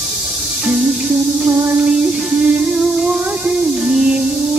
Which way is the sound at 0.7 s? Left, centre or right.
Centre.